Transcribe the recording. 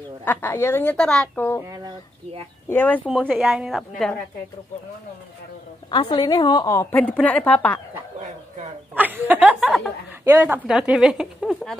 Ya nyetir aku. Ya wis pumung sik ya ini tak budal. Ora gawe kerupuk ngono men karo. Asline heeh, ben dibenakne bapak. Ya wis tak budal dhewe.